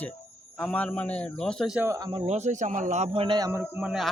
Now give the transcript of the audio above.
আমার মানে লস হয়েছে, আমার লস হয়েছে, আমার লাভ হয় নাই, আমার মানে।